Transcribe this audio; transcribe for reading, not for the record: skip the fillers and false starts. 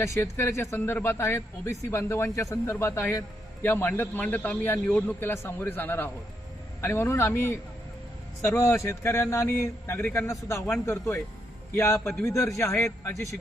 या शेतकऱ्याच्या संदर्भात आहेत, ओबीसी बांधवांच्या संदर्भात आहेत, या मांडत मांडत आम्ही या निवडणुकीला सामोरे जाणार आहोत. आणि म्हणून आम्ही सर्व शेतकऱ्यांना आणि नागरिकांना सुद्धा आवाहन करतोय की या पदवीधर जे आहेत, जे.